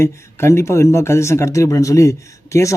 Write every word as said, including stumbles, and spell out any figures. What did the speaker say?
கண்டிப்பாக வெண்பா கதிரேசன் கடத்திடப்படுன்னு சொல்லி கேஸை.